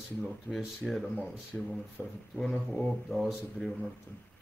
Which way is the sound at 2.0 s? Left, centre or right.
Left.